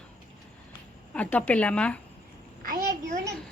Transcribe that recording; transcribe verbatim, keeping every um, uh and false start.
આ તપેલામાં. અહીંયા યુનિક.